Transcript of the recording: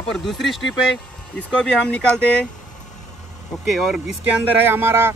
पर दूसरी स्ट्रिप है, इसको भी हम निकालते हैं। ओके, और इसके अंदर है हमारा।